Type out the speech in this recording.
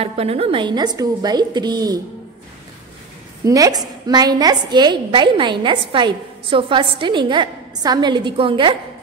Mark பண்ணணும், -2 by 3. Next -8 by -5. So first நீங்கள் some எழுதிக்கோங்க.